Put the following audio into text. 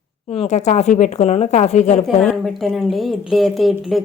ఇంకా కాఫీ పెట్టుకున్నాను. కాఫీ కలుపుకొని నానబెట్టానండి. ఇడ్లీ అయితే ఇడ్లీ.